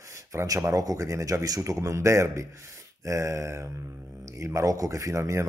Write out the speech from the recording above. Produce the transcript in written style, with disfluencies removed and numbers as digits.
Francia-Marocco che viene già vissuto come un derby, il Marocco che fino al